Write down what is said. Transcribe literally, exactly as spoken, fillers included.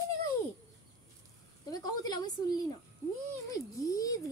କହି। ତୁମେ କହୁଥିଲ, ମୁଇଁ ଶୁଣଲି ନ। ନି, ମୁଇଁ ଗୀତ।